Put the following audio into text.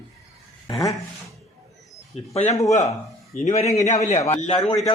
ഏ? ഇപ്പൊ ഞാൻ പോവാ. ഇനി വരെ എങ്ങനെയാവില്ല, എല്ലാരും കൂടിയിട്ട്.